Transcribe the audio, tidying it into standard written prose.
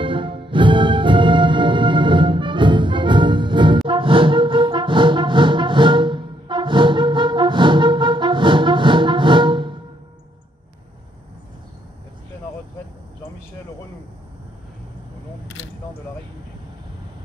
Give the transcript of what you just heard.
Capitaine en retraite Jean-Michel Renou, au nom du président de la République.